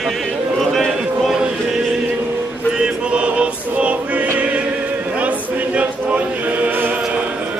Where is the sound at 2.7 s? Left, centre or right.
Centre.